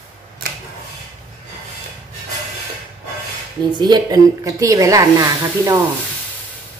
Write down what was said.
นี่สิเฮ็ดอันกะทิไว้ราดหน้าค่ะพี่น้อง